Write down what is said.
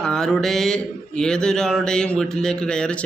ഏതൊരാളുടെയും വീട്ടിലേക്ക് കയറി.